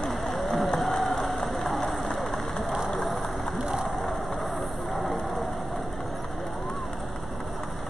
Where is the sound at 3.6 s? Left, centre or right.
Centre.